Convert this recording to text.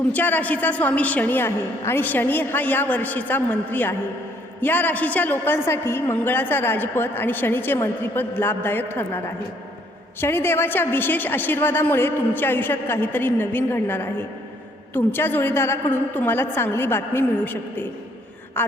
तुमच्या राशीचा स्वामी शनी आहे आणि शनी हा या वर्षीचा मंत्री आहे. या राशीच्या लोकांसाठी मंगळाचा राजपद आणि शनीचे मंत्रीपद लाभदायक ठरणार आहे. शनिदेवाच्या विशेष आशीर्वादामुळे तुमच्या आयुष्यात काहीतरी नवीन घडणार आहे. तुमच्या जोडीदाराकडून तुम्हाला चांगली बातमी मिळू शकते.